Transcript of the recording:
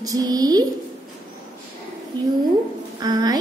G U I.